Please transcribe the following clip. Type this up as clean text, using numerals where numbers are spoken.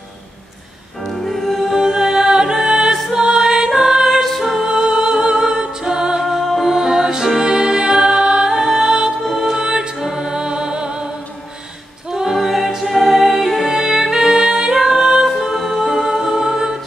Nú lærisveinar síggja og skilja atburð hann, teir treyðir vilja flýggja.